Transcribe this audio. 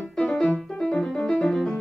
(no speech)